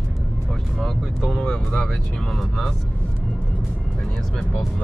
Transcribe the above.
Още малко и тонове вода вече има над нас. А ние сме под вода.